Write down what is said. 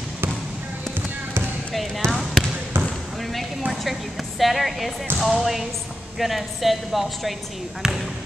Okay, now I'm gonna make it more tricky. The setter isn't always gonna set the ball straight to you. I mean,